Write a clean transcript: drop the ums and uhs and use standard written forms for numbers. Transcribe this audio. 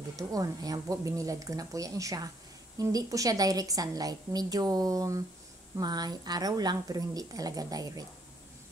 Bituon. Ayan po, binilad ko na po yan siya. Hindi po siya direct sunlight. Medyo may araw lang pero hindi talaga direct.